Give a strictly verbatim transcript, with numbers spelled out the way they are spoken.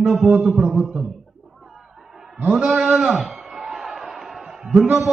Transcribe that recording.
దున్నపోతు ప్రభుత్వం, అవునా కాదా? దున్నపో.